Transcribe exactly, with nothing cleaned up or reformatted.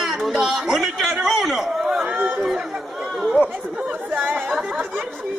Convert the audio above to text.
Un c'era uno! Eh, scusa, eh, ho detto dieci.